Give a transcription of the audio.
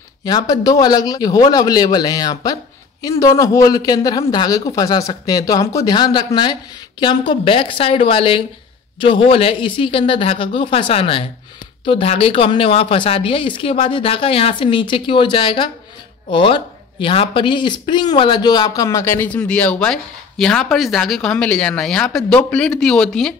यहाँ पर दो अलग अलग होल अवेलेबल हैं। यहाँ पर इन दोनों होल के अंदर हम धागे को फंसा सकते हैं। तो हमको ध्यान रखना है कि हमको बैक साइड वाले जो होल है इसी के अंदर धागा को फंसाना है। तो धागे को हमने वहाँ फंसा दिया। इसके बाद ये धागा यहाँ से नीचे की ओर जाएगा और यहाँ पर ये स्प्रिंग वाला जो आपका मैकेनिज्म दिया हुआ है, यहाँ पर इस धागे को हमें ले जाना है। यहाँ पर दो प्लेट दी होती हैं।